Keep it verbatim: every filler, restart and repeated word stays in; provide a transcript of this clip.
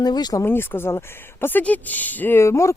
Не вийшла, мені сказали: посадіть е, моркву.